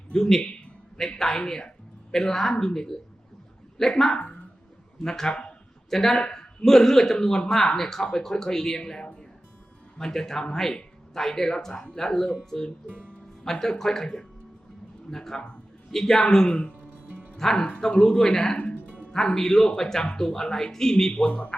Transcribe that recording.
Unit ในไตเนี่ยเป็นล้าน unit เลย เล็กมาก นะครับฉะนั้นเมื่อเลือดจำนวนมากเนี่ยเข้าไปค่อยๆเลี้ยงแล้วเนี่ย มันจะทำให้ไตได้รับสารและเริ่มฟื้นตัว มันจะค่อยขยับ นะครับ อีกอย่างหนึ่ง ท่านต้องรู้ด้วยนะ ท่านมีโรคประจำตัวอะไรที่มีผลต่อไต